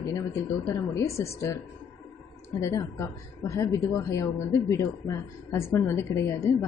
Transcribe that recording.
அப்படின்னா வக்கீல் தோத்தாராமுடைய சிஸ்டர், அதாவது அக்கா. வஹ விதுவா ஹை, அவங்க வந்து விடோ, ஹஸ்பண்ட் வந்து கிடையாது.